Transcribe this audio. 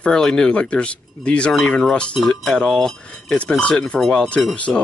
Fairly new. Like these aren't even rusted at all. It's been sitting for a while too. So.